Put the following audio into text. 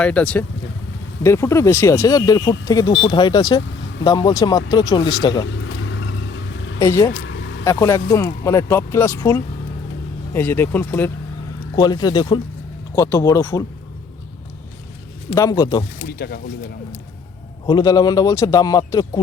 Height আছে, 1.5 ফুটেরও বেশি আছে, 1.5 ফুট থেকে 2 ফুট হাইট আছে। দাম বলছে মাত্র 40 টাকা। এই যে এখন একদম মানে টপ ক্লাস ফুল। এই যে দেখুন ফুলের কোয়ালিটিটা দেখুন, কত বড় ফুল। দাম কত? 20 টাকা হলুদ অ্যালামন্ডা। হলুদ অ্যালামন্ডা বলছে দাম মাত্র।